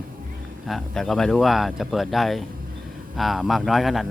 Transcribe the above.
แต่ก็ไม่รู้ว่าจะเปิดได้ มากน้อยขนาด